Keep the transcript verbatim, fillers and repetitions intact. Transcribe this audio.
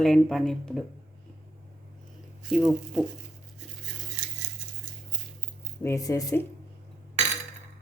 లేని పని ఇప్పుడు. ఈ ఉప్పు వేసేసి.